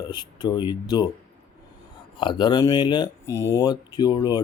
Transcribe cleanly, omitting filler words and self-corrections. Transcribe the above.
ಅಷ್ಟು ಇದ್ದು, ಅದರ ಮೇಲೆ 37.